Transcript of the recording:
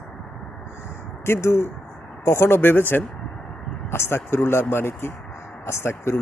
কিন্তু কখনো ভেবেছেন আস্তাগফিরুল্লাহর মানে কি?